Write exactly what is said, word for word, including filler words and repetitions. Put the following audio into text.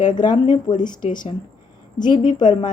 ગ્રામ્ય police station. G B Parmar.